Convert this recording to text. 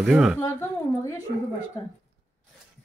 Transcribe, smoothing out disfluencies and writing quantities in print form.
Değil mi? Tavuklardan olmalı ya çünkü başta.